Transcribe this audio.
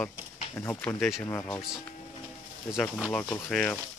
In Hope Foundation Warehouse. جزاكم الله كل خير.